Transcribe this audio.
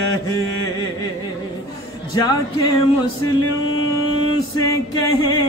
जाके मुस्लिम से कहे।